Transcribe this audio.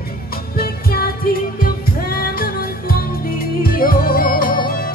Peccati che offendono il buon Dio.